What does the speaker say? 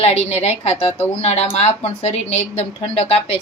પલાળીને રાખ્યા હતા. તો ઉનાળામાં આ પણ શરીરને એકદમ ઠંડક આપે.